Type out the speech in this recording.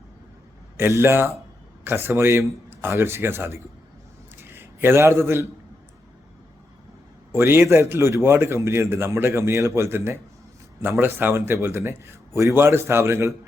എല്ലാ കസ്റ്റമറെയും ആകർഷിക്കാൻ സാധിക്കും. യഥാർത്ഥത്തിൽ ഒരേ തരത്തിൽ ഒരുപാട് കമ്പനികളുണ്ട്. നമ്മുടെ കമ്പനികളെ പോലെ തന്നെ, നമ്മുടെ സ്ഥാപനത്തെ പോലെ തന്നെ ഒരുപാട് സ്ഥാപനങ്ങൾ.